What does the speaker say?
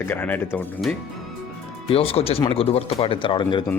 Granite అయితే ఉంటుంది. ఈ హౌస్కి వచ్చేసి మనకి వుడ్ వర్క్తో పాటు అయితే రావడం జరుగుతుంది.